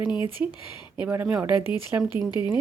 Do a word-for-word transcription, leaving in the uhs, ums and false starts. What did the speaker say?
নিয়েছি। এবার আমি অর্ডার দিয়েছিলাম তিনটে জিনিস।